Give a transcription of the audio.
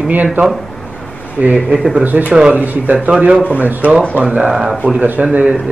Este proceso licitatorio comenzó con la publicación de